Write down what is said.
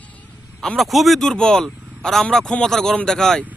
আমরা খুবই দুর্বল আর আমরা ক্ষমতার গরম দেখাই।